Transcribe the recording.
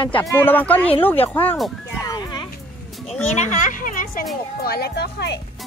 จับปูระวังก้อนหินลูกอย่าขว้างลูก อย่านะคะ อย่างนี้นะคะ ให้มันสงบก่อนแล้วก็ค่อย